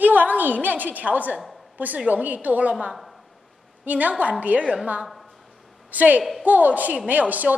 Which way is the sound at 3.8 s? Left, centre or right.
Right.